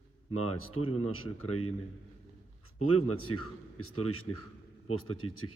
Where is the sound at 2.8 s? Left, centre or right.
Left.